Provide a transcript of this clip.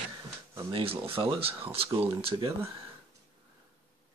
And these little fellas all schooling together.